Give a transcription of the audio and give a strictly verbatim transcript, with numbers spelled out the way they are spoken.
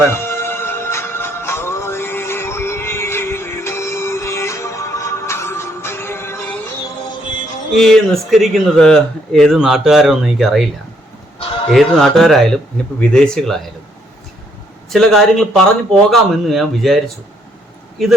ഈ നിസ്കരിക്കുന്നത് ഏത് നാട്ടുകാരൊന്നും എനിക്കറിയില്ല. ഏത് നാട്ടുകാരായാലും ഇനിയിപ്പോൾ വിദേശികളായാലും ചില കാര്യങ്ങൾ പറഞ്ഞു പോകാമെന്ന് ഞാൻ വിചാരിച്ചു. ഇത്.